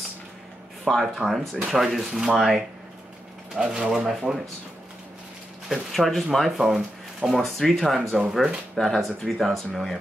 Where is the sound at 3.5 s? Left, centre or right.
Centre.